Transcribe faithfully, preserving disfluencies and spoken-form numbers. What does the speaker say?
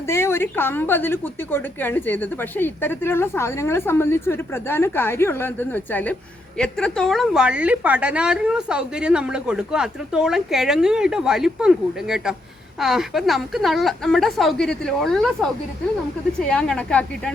അതേ ഒരു കമ്പ് അതിൽ കുത്തി കൊടുക്കുകയാണ് ചെയ്തത്. പക്ഷേ ഇത്തരത്തിലുള്ള സാധനങ്ങളെ സംബന്ധിച്ച് ഒരു പ്രധാന കാര്യമുള്ളത് എന്തെന്ന് വെച്ചാൽ, എത്രത്തോളം വള്ളി പടരാനുള്ള സൗകര്യം നമ്മൾ കൊടുക്കും, അത്രത്തോളം കിഴങ്ങുകളുടെ വലിപ്പം കൂടും കേട്ടോ. ആ അപ്പം നമുക്ക് നല്ല നമ്മുടെ സൗകര്യത്തിൽ, ഉള്ള സൗകര്യത്തിൽ നമുക്കത് ചെയ്യാൻ കണക്കാക്കിയിട്ടാണ്.